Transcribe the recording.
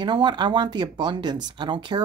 You know what? I want the abundance. I don't care.